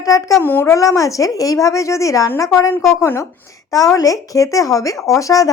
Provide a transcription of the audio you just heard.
টাটকা মৌরলা মাছের এইভাবে যদি রান্না করেন কখনো, তাহলে খেতে হবে অসাধারণ।